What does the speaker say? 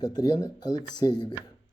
Катерини Алексєєвих.